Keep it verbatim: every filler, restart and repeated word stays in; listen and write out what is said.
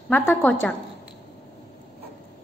Mata kocak.